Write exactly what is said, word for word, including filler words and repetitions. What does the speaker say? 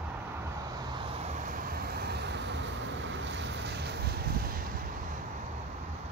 (no speech)